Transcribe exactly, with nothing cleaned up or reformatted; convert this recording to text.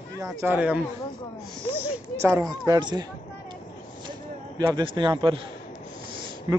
यहाँ चाह रहे हम चारों हाथ पैर से। ये आप देखते हैं यहाँ पर।